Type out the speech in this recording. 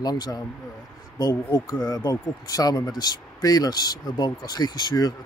Langzaam bouw ik ook samen met de spelers, bouw ik als regisseur.